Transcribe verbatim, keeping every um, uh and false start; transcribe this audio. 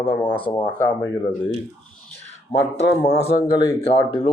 மாசமாக அமைகிறது. மற்ற மாசங்களை காட்டிலும்.